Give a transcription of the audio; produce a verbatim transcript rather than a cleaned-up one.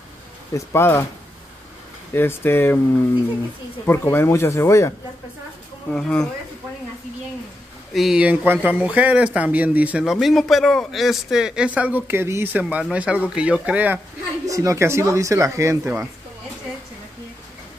Espada. Este, mmm, por comer mucha cebolla. Las personas que comen mucha cebolla se ponen así bien. Y en cuanto a mujeres también dicen lo mismo, pero este es algo que dicen, va, no es algo que yo crea, sino que así lo dice la gente, va. Eche, eche, aquí, eche.